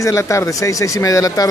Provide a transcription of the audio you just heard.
De la tarde, 6, 6:30 de la tarde.